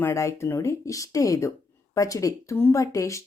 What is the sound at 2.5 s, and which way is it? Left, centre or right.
Speech, left.